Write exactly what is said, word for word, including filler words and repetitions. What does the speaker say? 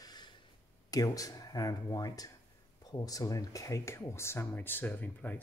Gilt and white porcelain cake or sandwich serving plates.